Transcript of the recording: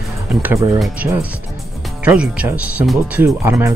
Uncover a chest, treasure chest, symbol 2, automatically.